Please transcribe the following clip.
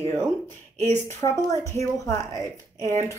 Is Trouble at Table 5, and